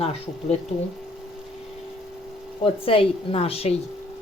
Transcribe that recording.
Нашу плиту. Оцей наш.